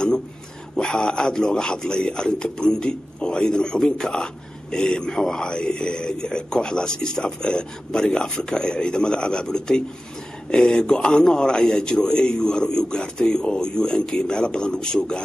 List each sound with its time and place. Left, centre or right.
0.7 s speech: centre